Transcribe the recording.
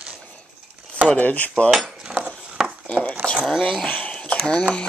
footage, but alright, turning, turning.